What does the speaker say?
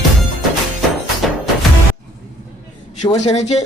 शिवसेनेचे.